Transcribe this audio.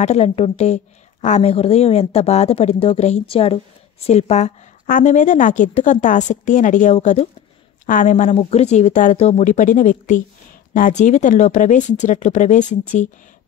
మాటలంటుంటే ఆమె హృదయం ఎంత బాధపడిందో గ్రహించాడు. శిల్ప, ఆమె మీద నాకెందుకంత ఆసక్తి అని అడిగావు కదూ? ఆమె మన ముగ్గురు జీవితాలతో ముడిపడిన వ్యక్తి. నా జీవితంలో ప్రవేశించినట్లు ప్రవేశించి